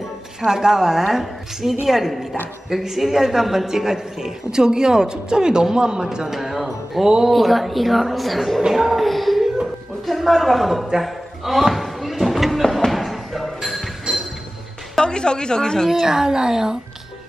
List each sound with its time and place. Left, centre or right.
0.4 s a woman's voice: centre
6.2 s a woman's voice: centre
11.0 s a sound: centre
14.1 s clink: right
15.0 s speech: left
16.1 s a woman's voice: centre